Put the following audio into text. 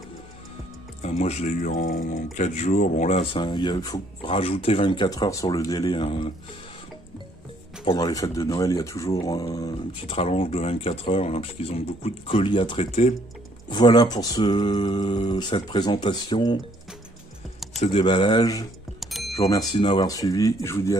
Moi, je l'ai eu en 4 jours. Bon, là, il faut rajouter 24 heures sur le délai, hein. Pendant les fêtes de Noël, il y a toujours une petite rallonge de 24 heures, hein, puisqu'ils ont beaucoup de colis à traiter. Voilà pour cette présentation, ce déballage. Je vous remercie de m'avoir suivi. Je vous dis à